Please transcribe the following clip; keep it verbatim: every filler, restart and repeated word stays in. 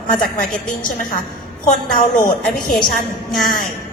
มาจาก Marketing ใช่ไหมคะ คนดาวน์โหลดแอปพลิเคชันง่าย